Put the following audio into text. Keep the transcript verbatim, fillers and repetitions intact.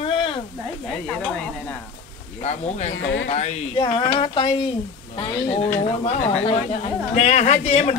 Để dĩa đó đây này nè. Ta muốn ăn đồ Tây. Dạ Tây. Tây. Ôi má ơi. Nè hai chị em mình.